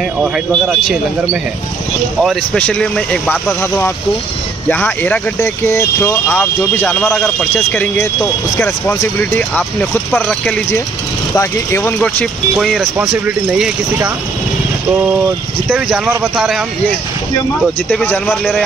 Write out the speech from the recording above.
और हाइट वगैरह अच्छी है, लंगर में है। और स्पेशली मैं एक बात बता दूँ आपको, यहाँ एरागड्डे के थ्रू आप जो भी जानवर अगर परचेज़ करेंगे तो उसके रिस्पॉन्सिबिलिटी आपने खुद पर रख के लीजिए, ताकि A1 गोटशिप कोई रिस्पॉन्सिबिलिटी नहीं है किसी का। तो जितने भी जानवर बता रहे हैं हम ये, तो जितने भी जानवर ले रहे हैं।